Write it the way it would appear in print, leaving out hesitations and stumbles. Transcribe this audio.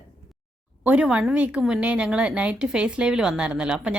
ഒരു 1 വീക്ക് മുന്നേ ഞങ്ങൾ നൈറ്റ് ഫേസ് ലൈവിൽ വന്നായിരുന്നല്ലോ. അപ്പം.